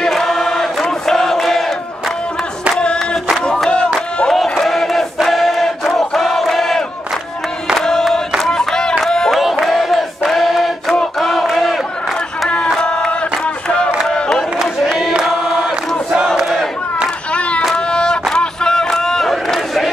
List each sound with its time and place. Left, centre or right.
0.1 s chant: centre
2.8 s a sound: centre
3.4 s crowd: centre
4.3 s crowd: centre
7.7 s choir: centre
8.4 s crowd: centre
9.3 s battle cry: centre
11.1 s crowd: centre
12.7 s chant: centre
14.0 s crowd: centre
14.9 s choir: centre
15.2 s chant: centre
17.3 s a sound: left
18.3 s battle cry: centre